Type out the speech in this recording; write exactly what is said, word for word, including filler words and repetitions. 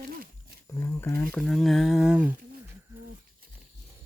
กำลังงามกำลังงาม